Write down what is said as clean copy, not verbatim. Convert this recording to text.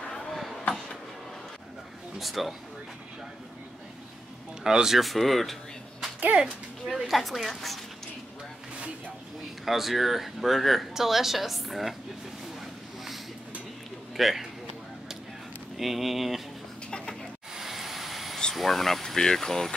I'm still. How's your food? Good. That's lyrics. How's your burger? Delicious. Yeah. Okay. Just warming up the vehicle.